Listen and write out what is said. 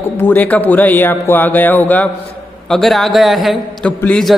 पूरे का पूरा ये आपको आ गया होगा। अगर आ गया है तो प्लीज़।